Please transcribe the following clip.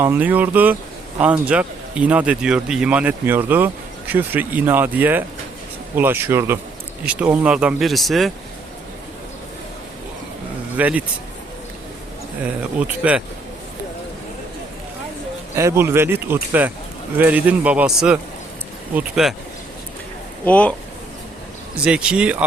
Anlıyordu ancak inat ediyordu, iman etmiyordu. Küfrü inadiye ulaşıyordu. İşte onlardan birisi Velid Utbe. Ebul Velid Utbe. Velid'in babası Utbe. O zeki,